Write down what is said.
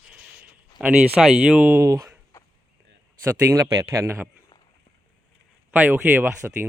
อันนี้ใส่อยู่ สติงละ 8 แผ่นนะครับ ไฟโอเควะสติง